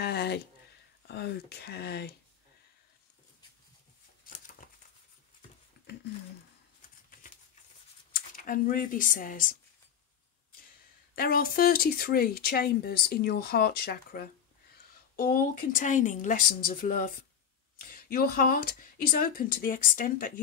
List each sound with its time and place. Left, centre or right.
0.0 s a sound: left
1.0 s speech: left
4.3 s crumpling: left
8.1 s speech: left
11.1 s speech: left